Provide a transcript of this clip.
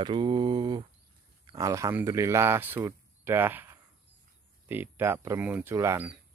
Baru alhamdulillah sudah tidak bermunculan.